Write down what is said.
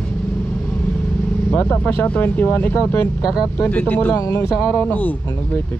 Bata pa siya, 21. Ikaw, 20, kaka 22 mo lang nung isang araw, no? Oo. Nung nag-birthday.